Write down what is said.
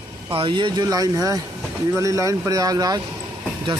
और ये जो लाइन है, ये वाली लाइन प्रयागराज।